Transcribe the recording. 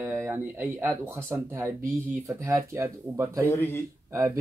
Yani ay aada u khasan tahay, biyihii fatahaadkii aada u batay. Beerihii.